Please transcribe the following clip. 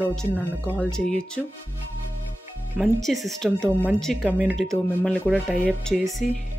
వచ్చి నన్ను కాల్ చేయొచ్చు. మంచి సిస్టంతో, మంచి కమ్యూనిటీతో మిమ్మల్ని కూడా టైఅప్ చేసి.